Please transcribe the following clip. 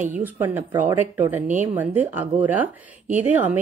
Use பண்ண ப்ராடக்டோட name வந்து அகோரா. இது.